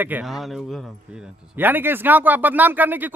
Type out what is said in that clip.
यहाँ नहीं, उधर हम पी रहे थे। यानी कि इस गांव को आप बदनाम करने की।